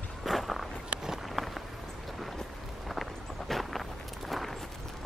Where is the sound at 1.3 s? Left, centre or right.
Centre.